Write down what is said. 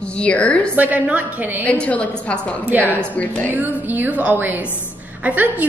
years. Like, I'm not kidding. Until like this past month, because I did this weird thing. You've always, I feel like you